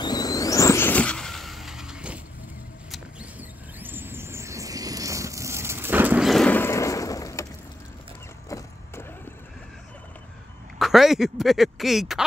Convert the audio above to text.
Crazy King.